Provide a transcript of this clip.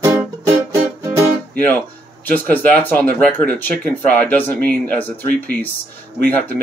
You know, just because that's on the record of Chickenfry doesn't mean as a three-piece we have to